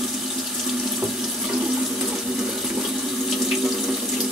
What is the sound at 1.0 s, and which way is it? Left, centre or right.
Water, right.